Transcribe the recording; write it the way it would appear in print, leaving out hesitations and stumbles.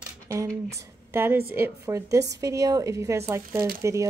And that is it for this video. If you guys like the video,